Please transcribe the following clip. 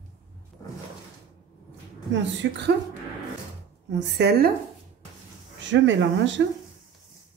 Mon sucre, mon sel, je mélange.